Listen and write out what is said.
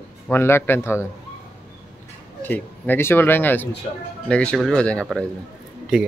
1,10,000। ठीक, नेगोशिएबल रहेगा इसमें? नेगोशिएबल भी हो जाएगा प्राइस में। ठीक है।